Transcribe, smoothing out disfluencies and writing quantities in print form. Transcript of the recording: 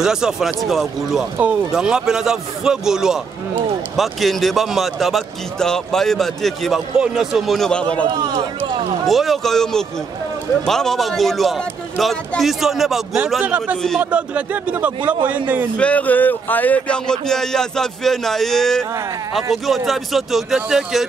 Eza so fanatique ya Bagaulois. Donc nga mpe naza vrai Gaulois. Bakende, bamata, bakita, bayeba te ke oyo nyonso omoni oyo bana bango Bagaulois. Oyoka yo moko, bana bango Bagaulois. Donc biso nde Bagaulois. Apesi mot d'ordre te, bino Bagaulois boye ndenge nini? Ferre ayebi yango bien, ye aza vie na ye, akoki kotia biso tote te ke.